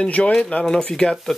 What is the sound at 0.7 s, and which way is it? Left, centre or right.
Speech, centre.